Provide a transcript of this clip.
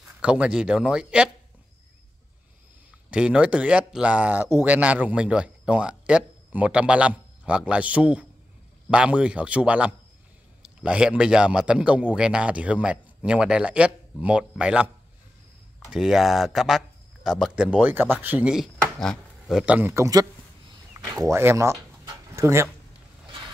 Không có gì đâu nói S. Thì nói từ S là Ukraine rùng mình rồi, đúng không ạ? S-135 hoặc là Su 30 hoặc Su 35. Là hiện bây giờ mà tấn công Ukraine thì hơi mệt. Nhưng mà đây là S-175. Thì các bác bậc tiền bối, các bác suy nghĩ ở tầng công suất của em nó, thương hiệu.